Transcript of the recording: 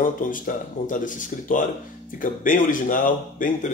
Onde está montado esse escritório. Fica bem original, bem interessante.